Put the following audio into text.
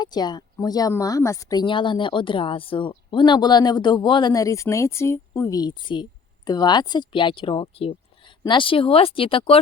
Моя мама сприйняла не одразу. Вона була невдоволена різницею у віці 25 років. Наші гості також.